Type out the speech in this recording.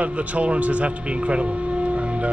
The tolerances have to be incredible, and